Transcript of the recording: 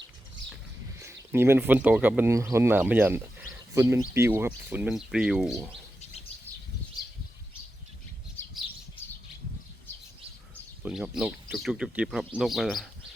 นี่มันฝนตกครับมันหนหนามพยานฝุ่นมันปลิวครับฝุ่นมันปลิว ฝุ่นครับนกจุกจุกจิบจิบครับนกมา